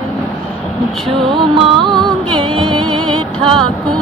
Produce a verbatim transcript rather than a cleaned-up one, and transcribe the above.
जो मांगे ठाकुर।